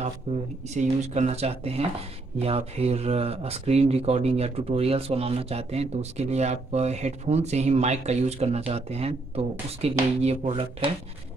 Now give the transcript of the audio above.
आप इसे यूज करना चाहते हैं या फिर स्क्रीन रिकॉर्डिंग या ट्यूटोरियल्स बनाना चाहते हैं तो उसके लिए आप हेडफोन से ही माइक का यूज करना चाहते हैं तो उसके लिए ये प्रोडक्ट है।